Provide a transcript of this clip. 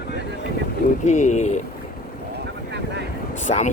อยู่ที่ สาม